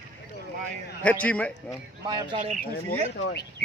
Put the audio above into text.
Hết chim ấy. Mai em ra đây em thu phí hết thôi.